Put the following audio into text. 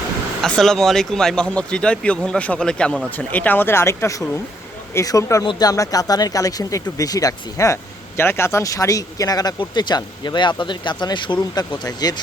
আসসালামু আলাইকুম, আমি মোহাম্মদ হৃদয়। প্রিয় বোনরা সকলে কেমন আছেন? এটা আমাদের আরেকটা শোরুম। এই শোরুমটার মধ্যে আমরা কাতানের কালেকশনটা একটু বেশি রাখছি। হ্যাঁ, যারা কাতান শাড়ি কেনাকাটা করতে চান, যে ভাই আপনাদের কাতানের শোরুমটা কোথায়, যে